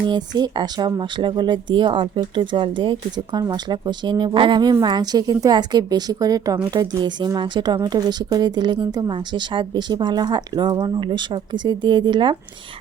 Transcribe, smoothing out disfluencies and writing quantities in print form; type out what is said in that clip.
নিয়েছি। আর সব মশলাগুলো দিয়ে অল্প একটু জল দিয়ে কিছুক্ষণ মশলা কষিয়ে নেব। আর আমি মাংসে কিন্তু আজকে বেশি করে টমেটো দিয়েছি। মাংসে টমেটো বেশি করে দিলে কিন্তু মাংসের স্বাদ বেশি ভালো হয়। লবণ হলুদ সব কিছুই দিয়ে দিলাম।